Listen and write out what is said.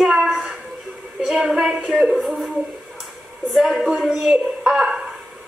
Car j'aimerais que vous vous abonniez à